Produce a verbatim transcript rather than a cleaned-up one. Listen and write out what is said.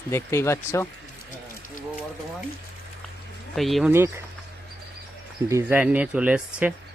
দেখতেই পাচ্ছ, তো ইউনিক ডিজাইন নিয়ে চলে এসছে।